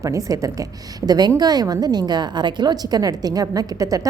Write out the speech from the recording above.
பண்ணி சேர்த்துருக்கேன். இந்த வெங்காயம் வந்து நீங்கள் அரை கிலோ சிக்கன் எடுத்தீங்க அப்படின்னா கிட்டத்தட்ட